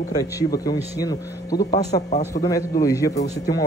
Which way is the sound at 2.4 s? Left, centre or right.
Left.